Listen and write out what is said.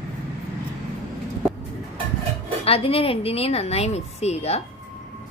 അതിനെ രണ്ടിനെയും നന്നായി മിക്സ് ചെയ്യുക.